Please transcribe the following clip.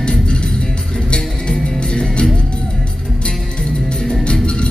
(no speech)